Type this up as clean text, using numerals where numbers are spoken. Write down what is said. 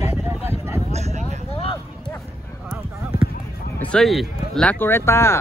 Si La Coretta.